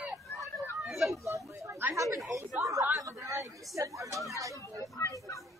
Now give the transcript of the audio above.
I have an old.